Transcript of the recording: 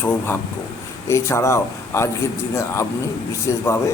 সৌভাগ্য। এছাড়াও আজকের দিনে আপনি বিশেষভাবে।